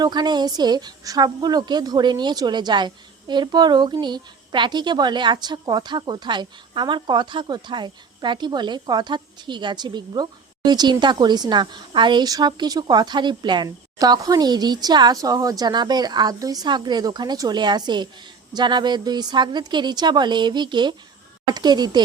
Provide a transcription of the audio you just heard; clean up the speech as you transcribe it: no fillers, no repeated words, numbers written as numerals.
ওখানে এসে সবগুলোকে ধরে নিয়ে চলে যায়। এরপর অগ্নি প্র্যাটিকে বলে, আচ্ছা কথা কোথায়, আমার কথা কোথায়? প্র্যাটি বলে, কথা ঠিক আছে বিগ ব্রো, তুই চিন্তা করিস না, আর এই সব কিছু কথারই প্ল্যান। তখনই রিচা সহ জানাবের আর দুই সাগরেদ ওখানে চলে আসে। জানাবের দুই সাগরেদকে রিচা বলে এভিকে আটকে দিতে।